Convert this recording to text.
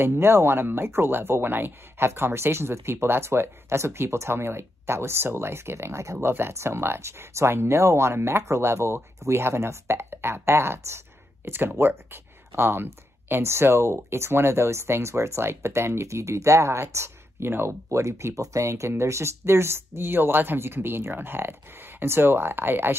I know on a micro level, when I have conversations with people, that's what people tell me, like, that was so life-giving. Like, I love that so much. So I know on a macro level, if we have enough at-bats, it's going to work. And so it's one of those things where it's like, but then if you do that, you know, what do people think? And there's, you know, a lot of times you can be in your own head. And so I